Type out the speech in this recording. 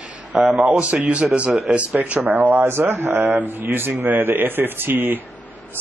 I also use it as a spectrum analyzer, using the FFT.